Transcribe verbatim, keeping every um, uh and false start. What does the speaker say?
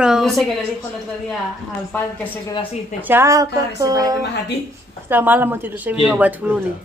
No sé qué le dijo el otro día al padre que se quedó así. Dice, Ciao, cada vez se parece más a ti. Setelah malam mau tidur, saya minum obat flu nih.